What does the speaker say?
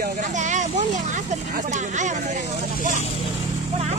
அந்த மோனி அவன் ஹாஸ்பிட்டலுக்கு போடா, ஆயா வந்து போடா போடா.